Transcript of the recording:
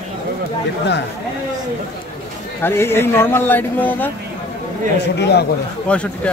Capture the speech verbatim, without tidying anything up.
আর এই এই নর্মাল লাইটগুলো দাদা? পঁয়ষট্টি টাকা করে। পঁয়ষট্টি টাকা।